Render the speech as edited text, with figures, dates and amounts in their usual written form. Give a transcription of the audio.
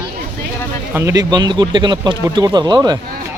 ಅಂಗಡಿಗೆ ಬಂದು ಗುಟ್ಟಕ್ಕೆ ಫಸ್ಟ್ ಬುಟ್ಟಿ ಕೊಡ್ತಾರಲ್ಲ ಅವ್ರೆ.